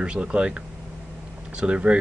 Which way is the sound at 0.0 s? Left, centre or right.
Centre.